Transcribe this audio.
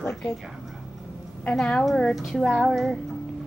Like an hour or 2 hour.